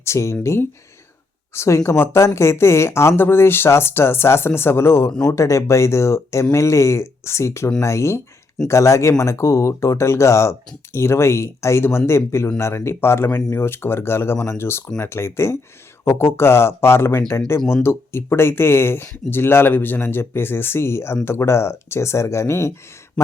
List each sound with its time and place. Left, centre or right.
0.0 s speech: left
5.3 s speech: left